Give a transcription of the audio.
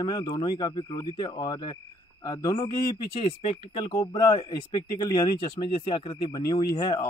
दोनों ही काफी क्रोधित है और दोनों के ही पीछे spectacle cobra, spectacle यानी चश्मे जैसी आकृति बनी हुई है।